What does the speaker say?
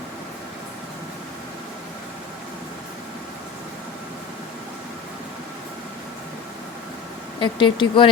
একটি একটি করে।